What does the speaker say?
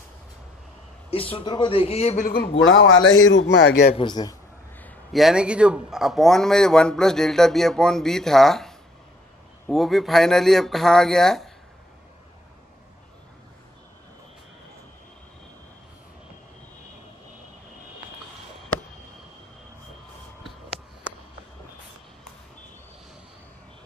इस सूत्र को देखिए, ये बिल्कुल गुणा वाला ही रूप में आ गया है फिर से, यानी कि जो अपॉन में 1 plus delta B upon B था वो भी फाइनली अब कहाँ आ गया है?